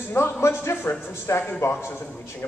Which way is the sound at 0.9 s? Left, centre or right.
Left.